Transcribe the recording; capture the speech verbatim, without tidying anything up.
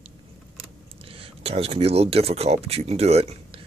Sometimes it can be a little difficult, but you can do it.